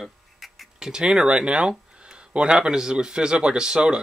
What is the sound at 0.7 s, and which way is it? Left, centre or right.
Speech, centre.